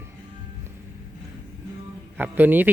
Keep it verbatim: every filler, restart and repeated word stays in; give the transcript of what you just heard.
ครับตัวนี้